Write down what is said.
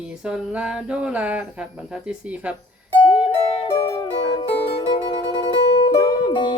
ซอลลาโดลานะครับบรรทัดที่ 4 ครับมีเลโดลาซอลลา โดมี